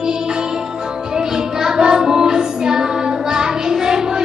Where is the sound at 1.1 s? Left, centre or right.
Right.